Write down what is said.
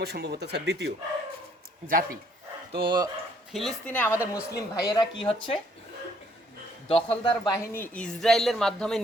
সম্ভবত স্যার দ্বিতীয় জাতি। তো ফিলিস্তিনে আমাদের মুসলিম ভাইয়েরা কি হচ্ছে, দখলদার বাহিনী ইসরায়েলের মাধ্যমে।